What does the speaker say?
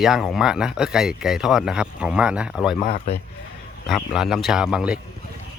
ย่างของมะนะเออไก่ทอดนะครับ ของมะนะอร่อยมากเลย นะครับร้านน้ำชาบางเล็ก